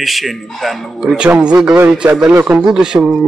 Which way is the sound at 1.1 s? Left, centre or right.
Right.